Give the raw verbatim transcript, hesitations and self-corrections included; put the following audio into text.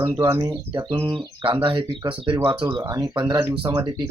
परंतु आम्ही त्यातून कांदा हे पीक कसं तरी वाचवलं आणि पंधरा दिवसामध्ये पीक.